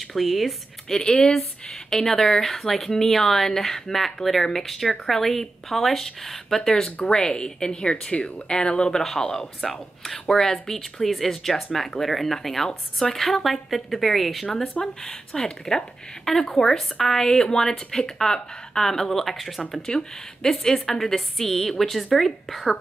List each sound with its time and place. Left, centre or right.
0.1 s speech: centre
0.8 s speech: centre
7.0 s speech: left
8.9 s speech: centre
9.6 s speech: centre
10.3 s speech: centre
10.7 s speech: centre
14.8 s speech: left
16.3 s speech: centre
19.9 s speech: left
20.7 s speech: centre